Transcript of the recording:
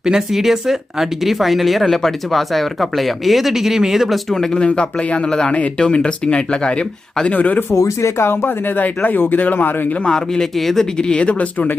പിന്നെ CDS degree final year അല്ല പഠിച്ച് പാസ്സായവർക്ക് അപ്ലൈ ചെയ്യാം. ഏത് ഡിഗ്രിയും ഏത് +2 ഉണ്ടെങ്കിലും നിങ്ങൾക്ക് അപ്ലൈ ചെയ്യാന്നുള്ളതാണ് ഏറ്റവും ഇൻട്രസ്റ്റിംഗ് ആയിട്ടുള്ള കാര്യം. അതിന് ഓരോരോ ഫോഴ്സിലേക്കാകുമ്പോൾ അതിന്റേതായിട്ടുള്ള യോഗ്യതകൾ മാറുമെങ്കിലും ആർമിയിലേക്ക് ഏത് ഡിഗ്രി ഏത് +2 ഉണ്ടെങ്കിലും.